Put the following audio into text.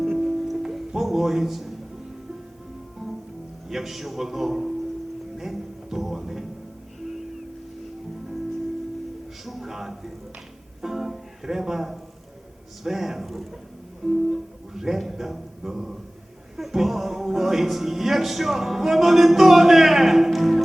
По логіці, якщо воно не тоне, шукати треба зверху вже давно. По логіці, якщо воно не тоне.